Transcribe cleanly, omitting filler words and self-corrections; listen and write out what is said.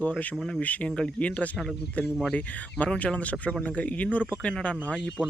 சுவாரஸ்யமான விஷயங்கள் இன்ட்ரெஸ்ட் நடக்கும் தெரிஞ்சு மாடி மறக்காம சேனல் வந்து சப்ஸ்கிரைப் பண்ணுங்க. இன்னொரு பக்கம் என்னடான்னா, இப்போ.